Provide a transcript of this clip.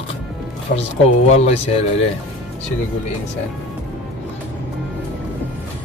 فرزقه هو، الله يسهل عليه. هادشي اللي يقول الإنسان.